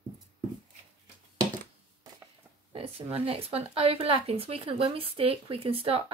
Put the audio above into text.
Let's do my next one, overlapping. So we can, when we stick, we can start